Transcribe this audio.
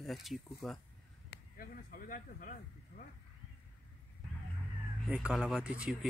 है चीकू का। ये कालाबाती चीकू।